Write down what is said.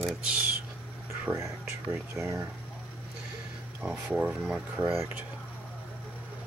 That's cracked right there. All four of them are cracked.